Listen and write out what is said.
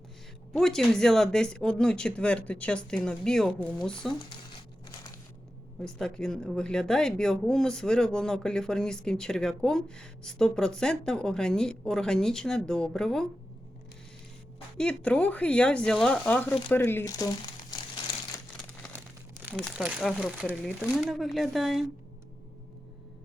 Потім взяла десь 1/4 частину біогумусу. Ось так він виглядає. Біогумус вироблено каліфорнійським черв'яком, 100% органічне добриво. І трохи я взяла агроперліту. Ось так агроперліт у мене виглядає.